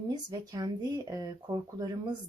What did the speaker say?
Ve kendi korkularımız.